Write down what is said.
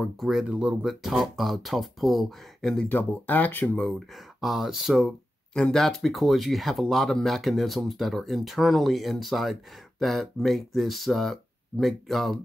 Grit, a little bit tough pull in the double action mode. And that's because you have a lot of mechanisms that are internally inside that make this make